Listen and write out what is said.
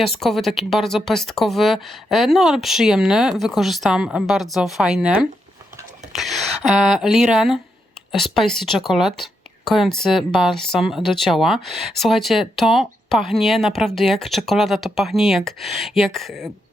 Piaskowy, taki bardzo pestkowy, no ale przyjemny. Wykorzystałam bardzo fajny. Lirene Spicy Chocolate, kojący balsam do ciała. Słuchajcie, to pachnie naprawdę jak czekolada, to pachnie jak